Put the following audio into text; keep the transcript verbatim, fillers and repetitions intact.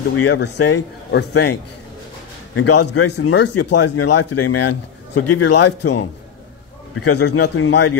That we ever say or think. And God's grace and mercy applies in your life today, man. So give your life to Him, because there's nothing mightier.